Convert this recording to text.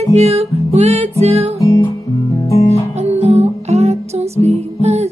You would do. I know I don't speak much.